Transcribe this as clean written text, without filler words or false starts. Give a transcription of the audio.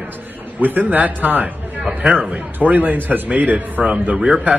Within that time, apparently, Tory Lanez has made it from the rear passenger.